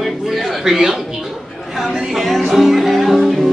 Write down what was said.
For young people. How many hands do you have?